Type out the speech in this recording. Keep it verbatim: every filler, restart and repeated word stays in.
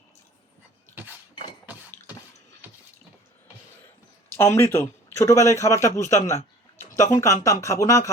অমৃত। ছোটবেলায় খাবারটা বুঝতাম না, তখন কাঁদতাম, খাবো না।